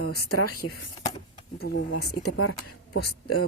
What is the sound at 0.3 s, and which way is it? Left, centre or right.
Speech, left.